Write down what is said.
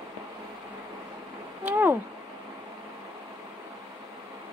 Oh.